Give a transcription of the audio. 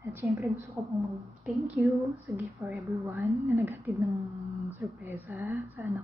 At syempre gusto ko pong mag-thank you sa Gift for Everyone na naghatid ng sorpresa sa anak.